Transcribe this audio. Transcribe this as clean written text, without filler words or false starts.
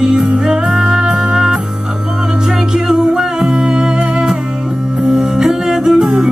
Enough. I wanna drink you away and let the